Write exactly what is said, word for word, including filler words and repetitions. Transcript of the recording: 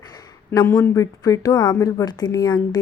ನಮ್ಮನ್ನು ಬಿಟ್ಬಿಟ್ಟು ಆಮೇಲೆ ಬರ್ತೀನಿ ಅಂಗಡಿ.